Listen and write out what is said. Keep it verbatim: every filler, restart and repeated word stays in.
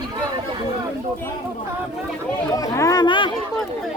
มามา